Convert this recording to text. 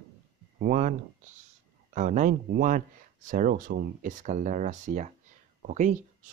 1 9 1 0. So eskalera siya. Okay?